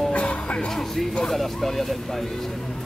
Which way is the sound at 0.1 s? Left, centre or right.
Left.